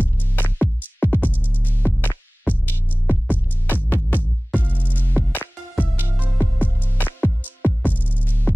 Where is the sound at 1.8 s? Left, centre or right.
Left.